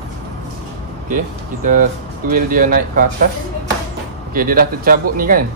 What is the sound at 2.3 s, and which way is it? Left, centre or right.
Speech, right.